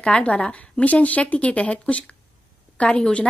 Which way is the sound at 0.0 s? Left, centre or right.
Left.